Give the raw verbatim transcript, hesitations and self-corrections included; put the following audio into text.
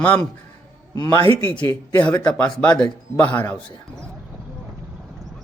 તમામ માહિતી છે તે હવે તપાસ બાદ જ બહાર આવશે.